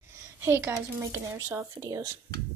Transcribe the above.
Hey guys, I'm making airsoft videos.